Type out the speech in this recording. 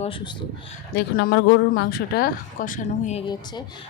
অসুস্থ। দেখুন আমার গরুর মাংসটা কষানো হয়ে গেছে।